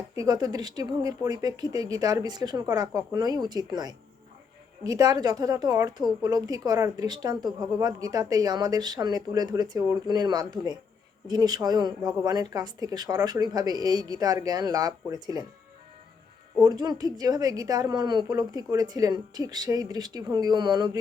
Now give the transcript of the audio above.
ব্যক্তিগত দৃষ্টিভঙ্গির পরিপ্রেক্ষিতে গীতার বিশ্লেষণ করা কখনোই উচিত নয়। গীতার যথাযথ অর্থ উপলব্ধি করার দৃষ্টান্ত ভগবদ্ গীতাতেই আমাদের সামনে তুলে ধরেছে অর্জুনের মাধ্যমে, যিনি স্বয়ং ভগবানের কাছ থেকে সরাসরিভাবে এই গীতার জ্ঞান লাভ করেছিলেন। অর্জুন ঠিক যেভাবে গীতার মর্ম উপলব্ধি করেছিলেন, ঠিক সেই দৃষ্টিভঙ্গি ও মনোবৃত্তি।